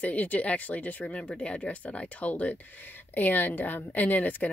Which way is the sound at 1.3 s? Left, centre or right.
Left.